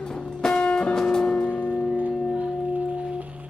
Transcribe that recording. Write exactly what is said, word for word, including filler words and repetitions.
(no speech)